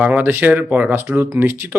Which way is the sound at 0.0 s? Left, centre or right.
Centre.